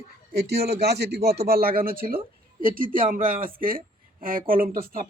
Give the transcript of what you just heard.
এটি হলো গাছ, এটি গতবার লাগানো ছিল। এটিতে আমরা আজকে কলমটা স্থাপন।